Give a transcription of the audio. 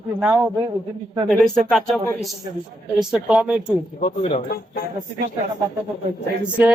না হবে এই জিনিসটা। এটা হচ্ছে কাঁচামরিচ, এটা হচ্ছে টমেটো। কত করে হবে? 30 টাকা পাতা পড়বে। এটা হচ্ছে।